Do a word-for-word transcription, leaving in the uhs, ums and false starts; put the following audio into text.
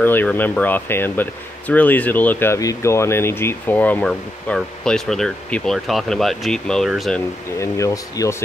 Really remember offhand, but it's really easy to look up. You go on any Jeep forum or, or place where there people are talking about Jeep motors, and, and you'll you'll see.